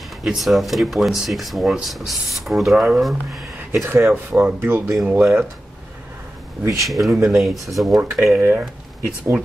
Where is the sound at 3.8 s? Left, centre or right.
Right.